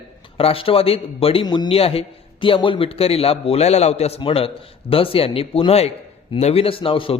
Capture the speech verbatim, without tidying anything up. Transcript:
राष्ट्रवादीत बडी मुन्नी आहे, ती अमोल मिटकरीला बोलायला लावते असं म्हणत धस यांनी पुन्हा एक नवीनच नाव शोधून.